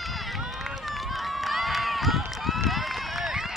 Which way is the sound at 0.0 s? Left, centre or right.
Centre.